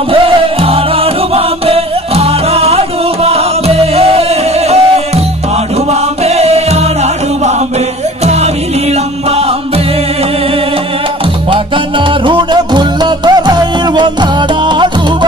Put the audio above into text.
ആടാടുപാമ്പേ ആടാടുപാമ്പേ ആടുപാമ്പേ ആടാടുപാമ്പേ കാവിലിളം പാമ്പേ. പകലാറുടെ മുല്ലത്തറയിൽ വന്നാടാടുപാമ്പേ.